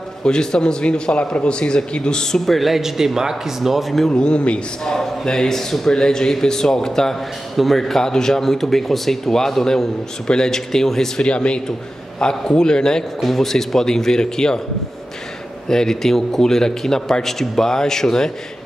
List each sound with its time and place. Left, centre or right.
0.2 s speech: centre
2.4 s speech: centre
4.1 s a man's voice: left
7.5 s speech: centre
8.0 s a man's voice: centre
11.2 s speech: left
13.2 s a man's voice: centre
15.7 s a man's voice: centre